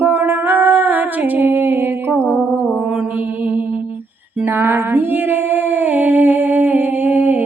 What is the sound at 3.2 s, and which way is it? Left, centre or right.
Mantra, right.